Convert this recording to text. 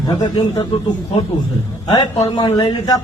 જગત એમ થતું તું ખોટું છે. હવે પરમાણ લઈ લીધા.